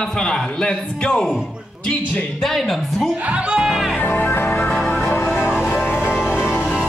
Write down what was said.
Let's go! DJ, дай нам звук! Давай!